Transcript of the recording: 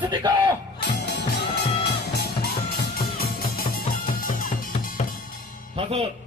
다섯.